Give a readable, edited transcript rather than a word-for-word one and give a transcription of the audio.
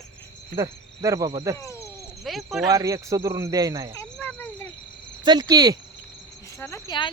धर धर बाबा धर. वार एक सुधरून द्याय नाही. चल की. चला की.